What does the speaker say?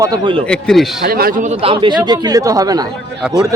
কত হইলো? 31। খালি মানুষের মতো দাম বেশি দিয়ে কিনলে তো হবে না।